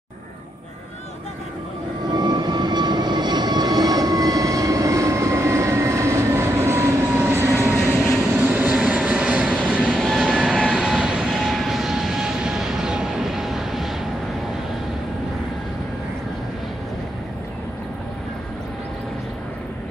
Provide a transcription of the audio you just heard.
(no speech)